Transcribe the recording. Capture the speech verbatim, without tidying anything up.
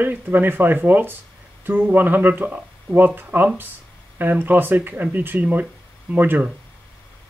twenty-five volts, two one hundred watt amps and classic M P three mo module.